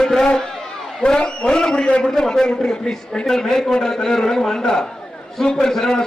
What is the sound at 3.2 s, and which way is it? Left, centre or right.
A man's voice, centre.